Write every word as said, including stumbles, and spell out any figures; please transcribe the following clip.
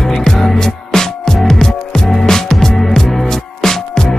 Brincando.